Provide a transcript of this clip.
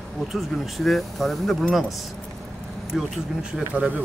30 günlük süre talebinde bulunamaz. Bir 30 günlük süre talebi.